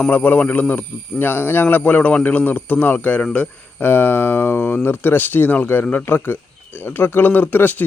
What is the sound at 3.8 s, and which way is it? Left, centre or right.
Speech, left.